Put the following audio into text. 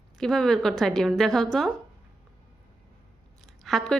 কিভাবে বের করতে হয় ডিম দেখাও তো। হাত করে।